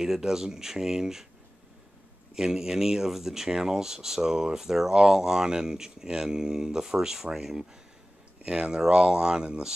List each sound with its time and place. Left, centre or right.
0.0 s speech: centre
2.3 s speech: centre